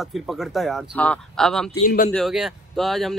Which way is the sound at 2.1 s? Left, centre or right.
Centre.